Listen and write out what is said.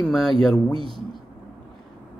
Ma yarwihi.